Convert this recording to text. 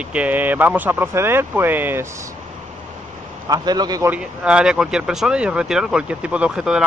Que vamos a proceder pues a hacer lo que haría cualquier persona y es retirar cualquier tipo de objeto de la